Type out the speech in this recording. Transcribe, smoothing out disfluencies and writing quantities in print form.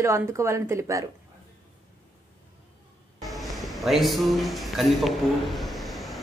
అందుకోవాలని తెలిపారు. రైసు, కందిపప్పు.